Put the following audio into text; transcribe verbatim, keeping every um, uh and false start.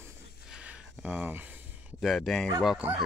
Um, that they ain't welcome here.